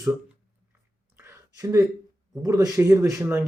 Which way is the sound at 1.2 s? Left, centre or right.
Right.